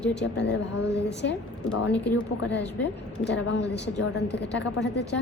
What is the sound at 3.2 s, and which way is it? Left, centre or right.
A woman's voice, left.